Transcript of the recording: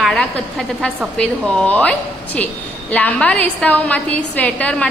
કાળા, કથ્થા તથા સફેદ હોય છે. લાંબા રેસાઓમાંથી સ્વેટર.